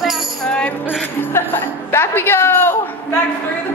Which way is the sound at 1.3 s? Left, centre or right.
Left.